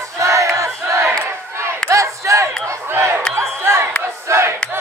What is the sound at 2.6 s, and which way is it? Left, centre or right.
Crowd, right.